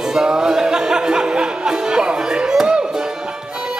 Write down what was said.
Bye.